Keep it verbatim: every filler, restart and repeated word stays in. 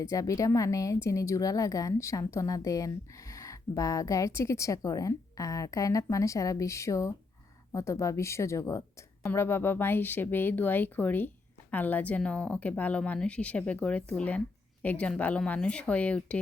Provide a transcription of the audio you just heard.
জাবিরা মানে যিনি জোড়া লাগান, সান্ত্বনা দেন বা গায়ের চিকিৎসা করেন, আর কায়নাত মানে সারা বিশ্ব অথবা বিশ্বজগৎ। আমরা বাবা মা হিসেবে দোয়াই করি আল্লাহ যেন ওকে ভালো মানুষ হিসেবে গড়ে তুলেন, একজন ভালো মানুষ হয়ে উঠে।